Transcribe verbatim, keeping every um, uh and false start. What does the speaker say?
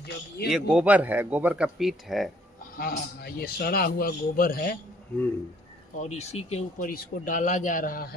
जब ये, ये गोबर है, गोबर का पीठ है। हाँ हाँ, ये सड़ा हुआ गोबर है। हम्म। और इसी के ऊपर इसको डाला जा रहा है।